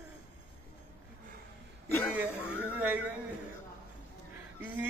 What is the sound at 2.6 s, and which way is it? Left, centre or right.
Music, centre.